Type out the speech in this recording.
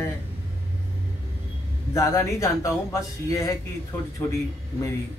ज़्यादा नहीं जानता हूँ, बस ये है कि छोटी छोटी मेरी।